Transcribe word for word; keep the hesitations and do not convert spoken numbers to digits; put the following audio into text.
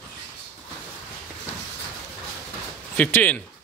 Fifteen.